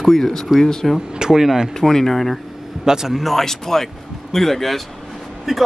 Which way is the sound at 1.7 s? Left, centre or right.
Centre.